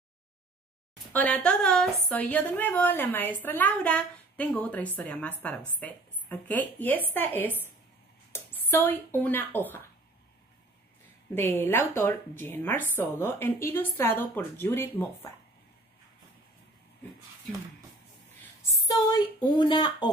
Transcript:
Hola a todos, soy yo de nuevo, la maestra Laura. Tengo otra historia más para ustedes, ¿ok? Y esta es Soy una hoja, del autor Jen Marzolo, e ilustrado por Judith Moffat. Soy una hoja.